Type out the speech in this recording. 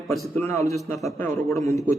పరిస్థితుల్లోనే ఆలోచిస్తున్నారు తప్ప ఎవరు కూడా ముందుకు.